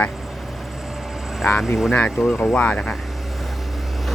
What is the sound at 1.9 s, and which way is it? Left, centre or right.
Speech, left.